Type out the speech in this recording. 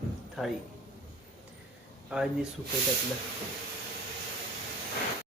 थाळी. आळणी सूप आहे त्यातलं.